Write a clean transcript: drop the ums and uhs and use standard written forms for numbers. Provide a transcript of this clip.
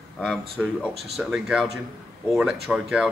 to oxyacetylene gouging or electro gouging.